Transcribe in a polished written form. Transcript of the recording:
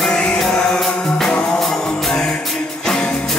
Way up all night.